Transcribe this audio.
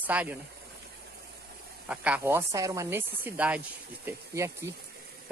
Né? A carroça era uma necessidade de ter. E aqui.